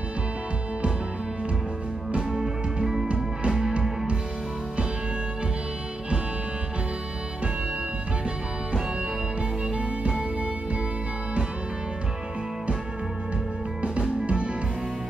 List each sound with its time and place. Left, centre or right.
2.1 s music: centre
14.2 s music: right